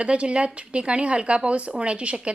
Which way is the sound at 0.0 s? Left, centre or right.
Right.